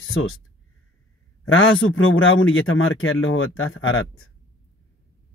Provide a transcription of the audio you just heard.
ሶስት፣ ራሱ ፕሮግራሙን እየተማርክ ያለው ወጣት አራት።